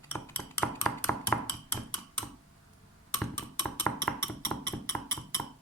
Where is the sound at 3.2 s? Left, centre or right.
Centre.